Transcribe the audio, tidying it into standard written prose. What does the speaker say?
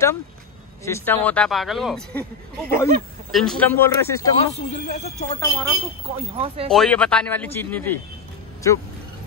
System होता है पागल वो। ओ भाई इंस्टम बोल रहे सिस्टम। सूजल में ऐसा चोटा मारा तो यहाँ से। ओ ये बताने वाली चीज नहीं थी, चुप।